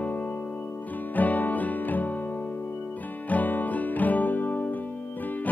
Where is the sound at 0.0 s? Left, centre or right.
Left.